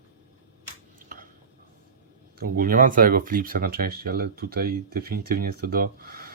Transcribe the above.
Ogólnie mam całego Philipsa na części, ale tutaj definitywnie jest to do